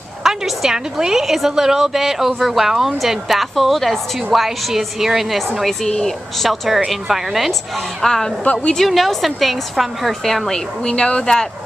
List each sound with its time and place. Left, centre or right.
0.2 s a woman's voice: centre
5.8 s speech: centre
6.4 s a woman's voice: centre
8.0 s a woman's voice: centre
10.8 s speech: centre